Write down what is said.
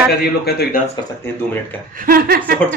अगर ये लोग कहें तो एक डांस कर सकते हैं 2 मिनट का।